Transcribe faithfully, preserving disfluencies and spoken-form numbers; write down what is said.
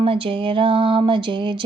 Jaya Rama Jaya.